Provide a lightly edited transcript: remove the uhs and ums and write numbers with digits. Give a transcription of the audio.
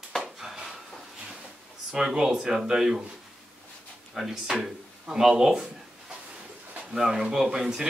Свой голос я отдаю Алексею Малов. Да, у него было поинтереснее.